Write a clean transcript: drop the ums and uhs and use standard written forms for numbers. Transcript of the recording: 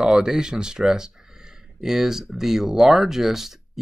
Consolidation stress is the largest.